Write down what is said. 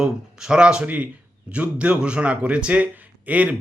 সরাসরি যুদ্ধ ঘোষণা করেছে। এর।